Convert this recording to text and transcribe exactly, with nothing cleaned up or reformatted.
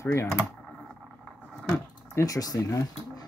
Three on them. Huh. Interesting, huh?